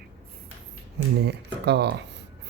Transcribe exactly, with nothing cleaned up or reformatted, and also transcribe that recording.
วันนี้ก็